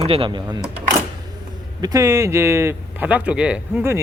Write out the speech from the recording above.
문제냐면 밑에 이제 바닥 쪽에